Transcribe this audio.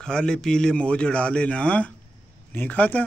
खा ले पी ले मौज उड़ा ले ना, नहीं खाता।